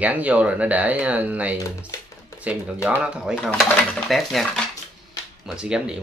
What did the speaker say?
Gắn vô rồi nó để này xem còn gió nó thổi không, mình phải test nha. Mình sẽ gắm điện.